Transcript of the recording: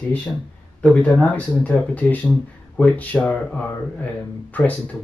There'll be dynamics of interpretation which are pressing to